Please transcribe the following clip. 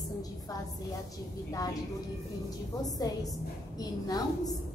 De fazer a atividade do livrinho de vocês e não.